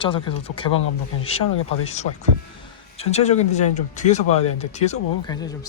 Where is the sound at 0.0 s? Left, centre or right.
Centre.